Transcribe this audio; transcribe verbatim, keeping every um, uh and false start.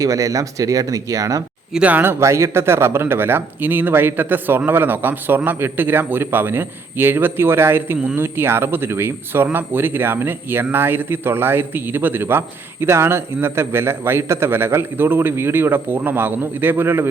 ഈ വിലയെല്ലാം സ്റ്റഡിയായിട്ട് നിൽക്കുകയാണ്. ഇതാണ് വൈകിട്ടത്തെ റബ്ബറിന്റെ വില. ഇനി ഇന്ന് വൈകിട്ടത്തെ സ്വർണ്ണവില നോക്കാം. സ്വർണം എട്ട് ഗ്രാം ഒരു പവന് എഴുപത്തി ഒരായിരത്തി മുന്നൂറ്റി അറുപത് രൂപയും സ്വർണം ഒരു ഗ്രാമിന് എണ്ണായിരത്തി തൊള്ളായിരത്തി ഇരുപത് രൂപ. ഇതാണ് ഇന്നത്തെ വില, വൈകിട്ടത്തെ വിലകൾ. ഇതോടുകൂടി വീഡിയോ ഇവിടെ പൂർണ്ണമാകുന്നു. ഇതേപോലെയുള്ള.